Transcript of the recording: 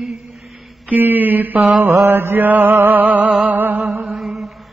কি পাওয়া যায়?